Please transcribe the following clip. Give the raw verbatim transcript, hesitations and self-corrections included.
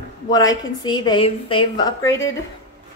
What I can see, they've, they've upgraded.